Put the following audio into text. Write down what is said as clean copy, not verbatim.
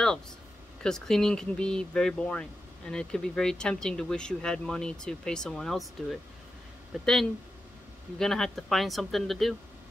Because cleaning can be very boring, and it could be very tempting to wish you had money to pay someone else to do it. But then you're gonna have to find something to do.